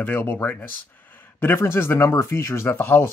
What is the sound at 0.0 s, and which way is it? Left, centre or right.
A man's voice, left.